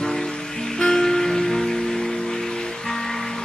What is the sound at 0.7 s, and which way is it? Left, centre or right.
Music, centre.